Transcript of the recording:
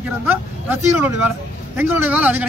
தான் ரசிகர்களோட வேலை. எங்களுடைய வேலை அது கிடையாது.